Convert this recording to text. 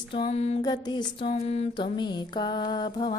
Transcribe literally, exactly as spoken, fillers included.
त्वं गतिस्त्वं त्वमेका भवानी।